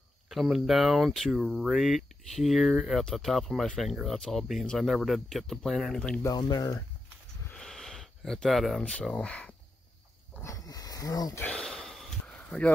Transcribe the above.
Coming down to right here at the top of my finger. That's all beans. I never did get to plant anything down there at that end, so. Well, I got